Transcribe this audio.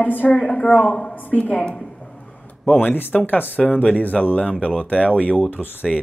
I just heard a girl speaking. Bom, eles estão caçando Elisa Lam pelo hotel e outros seres.